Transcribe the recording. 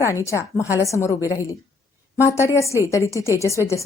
राणीच्या महालासमोर उभी राहिली. म्हातारी असली तरी ती तेजस्वी दिसत.